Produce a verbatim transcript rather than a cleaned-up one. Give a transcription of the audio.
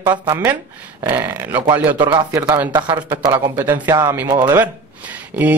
iPad también, eh, lo cual le otorga cierta ventaja respecto a la competencia a mi modo de ver. Y